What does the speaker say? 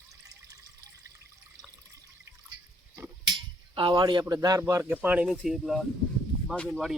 આ વાડી આપણે દાર બાર કે પાણી નથી, એટલે બાજુની વાડી.